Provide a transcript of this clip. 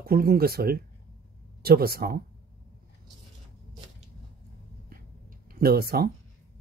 굵은 것을 접어서 넣어서.